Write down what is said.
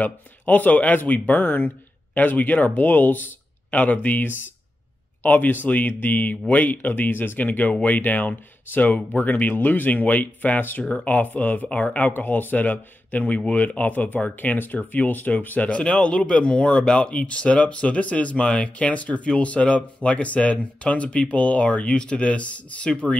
Also, as we burn, as we get our boils out of these, obviously the weight of these is going to go way down. So we're going to be losing weight faster off of our alcohol setup than we would off of our canister fuel stove setup. So now a little bit more about each setup. So this is my canister fuel setup. Like I said, tons of people are used to this, super